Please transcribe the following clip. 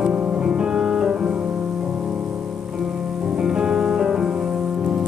(no speech)